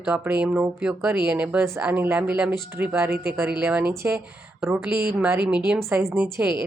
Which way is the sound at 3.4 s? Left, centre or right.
Centre.